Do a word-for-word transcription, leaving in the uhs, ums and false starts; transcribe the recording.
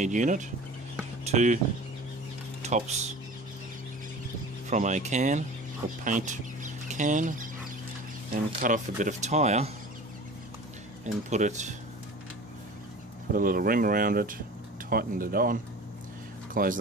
Unit, two tops from a can or paint can, and cut off a bit of tyre and put it, put a little rim around it, tightened it on, close.